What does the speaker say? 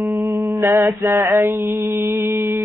الناس أن.